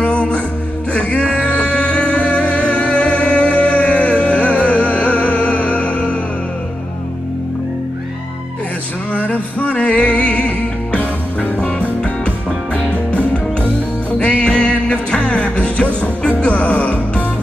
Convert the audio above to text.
Room together. It's mighty funny. The end of time has just begun.